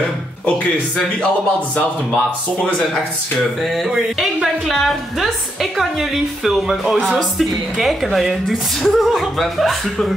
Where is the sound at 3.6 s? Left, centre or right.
Centre.